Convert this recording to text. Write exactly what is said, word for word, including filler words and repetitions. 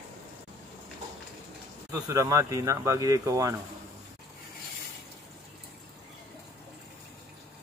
Itu sudah mati nak bagi ke wano.